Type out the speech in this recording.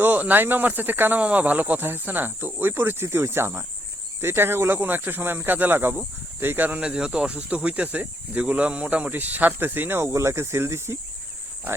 তো নাই মামার সাথে কানা মামা ভালো কথা হয়েছে না, তো ওই পরিস্থিতি হয়েছে আমার। তো এই টাকাগুলো কোনো একটা সময় আমি কাজে লাগাবো। তো এই কারণে যেহেতু অসুস্থ হইতেছে, যেগুলো মোটামুটি সারতেছেই না ওগুলাকে সেল দিছি।